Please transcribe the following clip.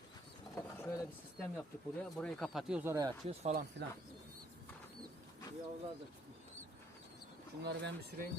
Şöyle bir sistem yaptık buraya. Burayı kapatıyoruz, orayı açıyoruz falan filan. Bu yavrular da çıkmış. Şunları ben bir süreyim.